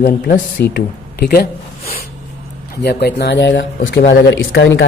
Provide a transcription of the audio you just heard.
Plus C2, ठीक है, ये आपका इतना आ जाएगा। उसके बाद अगर इसका भी निकाल।